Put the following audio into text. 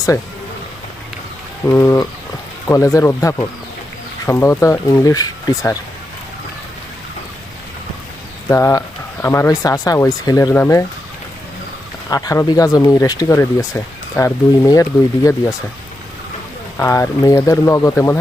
আছে কলেজের অধ্যাপক, সম্ভবত ইংলিশ টিচার। তা আমার ওই চাচা ওই ছেলের নামে 18 বিঘা জমি রেজিস্ট্রি করে দিয়েছে, আর দুই মেয়ের 2 বিঘা দিয়েছে। আর মেয়েদের নগদে মনে।